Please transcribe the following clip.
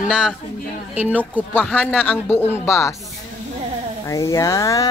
Na inukupahan na ang buong bus. Ayan.